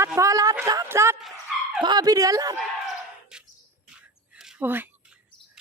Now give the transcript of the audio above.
ดพ่อลัดลัดลัด พ่อพี่เดือนลัด โอ้ย